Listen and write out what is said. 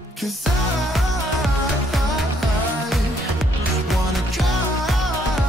'Cause I wanna drive.